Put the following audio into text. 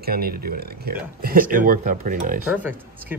Can't need to do anything here. Yeah, it worked out pretty nice. Perfect. Let's keep.